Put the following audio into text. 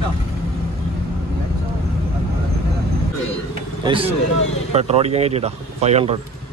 Petrol അടിക്കാൻ കയറ്റിട്ടാ 500.